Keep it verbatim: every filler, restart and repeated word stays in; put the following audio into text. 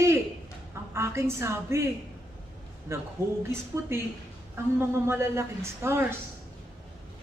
Ang aking sabi. Naghugis puti ang mga malalaking stars.